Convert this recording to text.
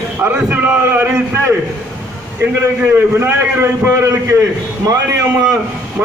அரசு விழாவாக அறிவித்து எங்களுக்கு விநாயகர் வைப்பவர்களுக்கு மானியமா.